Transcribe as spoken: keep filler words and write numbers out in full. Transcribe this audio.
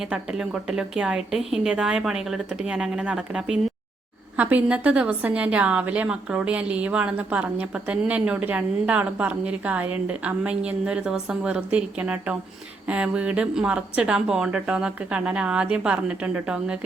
തട്ടലും കൊട്ടലും ഒക്കെ ആയിട്ട് എന്റേതായ പണികളെടുത്തിട്ട് ഞാൻ അങ്ങനെ നടക്കണം. അപ്പോൾ ഇന്ന് അപ്പോൾ ഇന്നത്തെ ദിവസം ഞാൻ രാവിലെ മക്കളോട് ഞാൻ ലീവാണെന്ന് പറഞ്ഞപ്പോൾ തന്നെ എന്നോട് രണ്ടാളും പറഞ്ഞൊരു കാര്യമുണ്ട്, അമ്മ ഇനി ഇന്നൊരു ദിവസം വെറുതെ ഇരിക്കണം കേട്ടോ, വീട് മറിച്ചിടാൻ പോകണ്ട കേട്ടോ എന്നൊക്കെ കണ്ടാൻ ആദ്യം പറഞ്ഞിട്ടുണ്ട് കേട്ടോ. നിങ്ങൾക്ക്.